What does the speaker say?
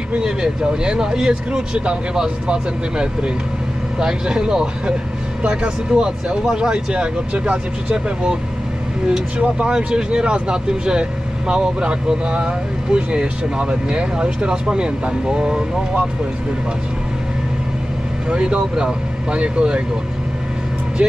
By nie wiedział, nie? No i jest krótszy tam chyba z 2 cm. Także no, taka sytuacja. Uważajcie, jak odczepiacie przyczepę, bo przyłapałem się już nieraz na tym, że mało brakło, no a później jeszcze nawet, nie? A już teraz pamiętam, bo no łatwo jest wyrwać. No i dobra, panie kolego.